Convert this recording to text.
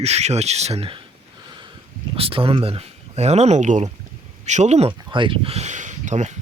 Üçkağıtçı seni. Aslanım benim. Ayağına ne oldu oğlum? Bir şey oldu mu? Hayır. Tamam.